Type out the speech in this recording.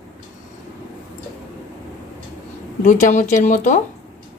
2 চামচের মতো।